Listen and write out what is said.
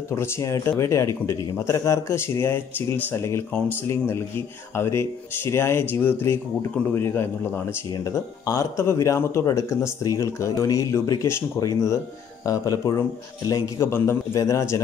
തുടർച്ചയായിട്ട് വേട്ടയാടിക്കൊണ്ടിരിക്കും. അത്തരക്കാർക്ക് ശരിയായ ചികിത്സ അല്ലെങ്കിൽ കൗൺസിലിംഗ് നൽകി അവരെ ശരിയായ ജീവിതത്തിലേക്ക് കൂട്ടിക്കൊണ്ടുവരിക എന്നുള്ളതാണ് ചെയ്യേണ്ടത്. ആർത്തവ വിരാമത്തോടടുക്കുന്ന സ്ത്രീകൾക്ക് യോനിയിൽ ലൂബ്രിക്കേഷൻ കുറയുന്നത് പലപ്പോഴും ലൈംഗിക ബന്ധം വേദനാജനകമാക്കും.